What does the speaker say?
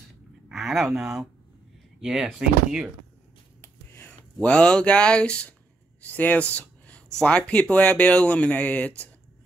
I don't know. Yeah, same here. Well, guys, since 5 people have been eliminated,